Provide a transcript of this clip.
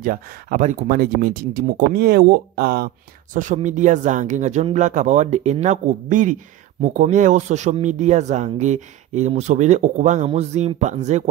Abali ku management nti mukomyewo social media zange, nga John Black abawadde ennaku 2, mukomyewo social media zange musobole okuba nga muzimpa nze.